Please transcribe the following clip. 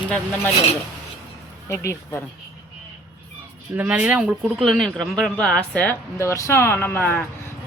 இந்த மாதிரி வந்துடும். எப்படி இருக்கு பாருங்க. இந்த மாதிரிலாம் உங்களுக்கு கொடுக்கலன்னு எனக்கு ரொம்ப ரொம்ப ஆசை. இந்த வருஷம் நம்ம.